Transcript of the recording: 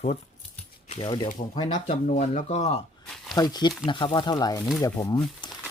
ชุด เดี๋ยวผมค่อยนับจำนวนแล้วก็ค่อยคิดนะครับว่าเท่าไหร่นี้เดี๋ยวผม